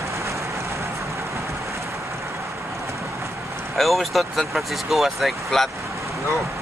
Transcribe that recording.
I always thought San Francisco was like flat. No.